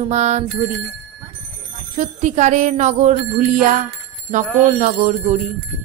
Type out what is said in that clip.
হনুমান ধরি, সত্যিকারের নগর ভুলিয়া নকল নগর গড়ি।